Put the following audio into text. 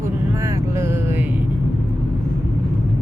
คุณมากเลย